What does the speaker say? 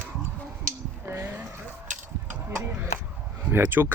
Ya çok.